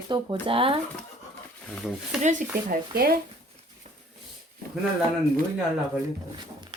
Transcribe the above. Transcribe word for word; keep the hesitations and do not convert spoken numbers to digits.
또 보자. 수료식 때 갈게. 그날 나는 뭐냐 하려고 그랬어.